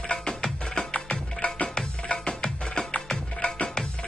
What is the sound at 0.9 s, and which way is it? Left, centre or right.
Music, left.